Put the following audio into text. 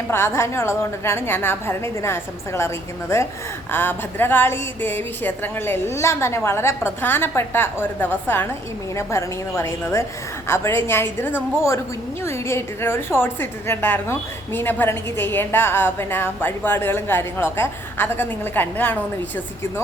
പ്രാധാന്യമുള്ളത് കൊണ്ടിട്ടാണ് ഞാൻ ആ ഭരണി ദിന ആശംസകൾ അറിയിക്കുന്നത്. ഭദ്രകാളി ദേവി ക്ഷേത്രങ്ങളിലെല്ലാം തന്നെ വളരെ പ്രധാനപ്പെട്ട ഒരു ദിവസമാണ് ഈ മീനഭരണി എന്ന് പറയുന്നത്. അപ്പോഴേ ഞാൻ ഇതിനു മുമ്പ് ഒരു കുഞ്ഞു വീഡിയോ ഇട്ടിട്ട്, ഒരു ഷോർട്സ് ഇട്ടിട്ടുണ്ടായിരുന്നു, മീനഭരണിക്ക് ചെയ്യേണ്ട പിന്നെ വഴിപാടുകളും കാര്യങ്ങളൊക്കെ. അതൊക്കെ നിങ്ങൾ കണ്ടു കാണുമെന്ന് വിശ്വസിക്കുന്നു.